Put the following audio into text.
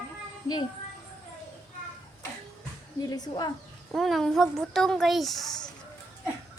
Gi. Gilisua. Oh, nanguhag butong, guys.